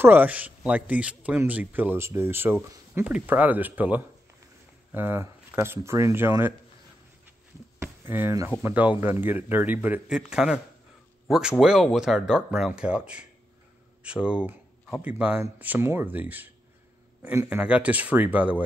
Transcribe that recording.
Crush like these Flimsee pillows do. So I'm pretty proud of this pillow. Got some fringe on it, and I hope my dog doesn't get it dirty, but it kind of works well with our dark brown couch. So I'll be buying some more of these. And I got this free, by the way.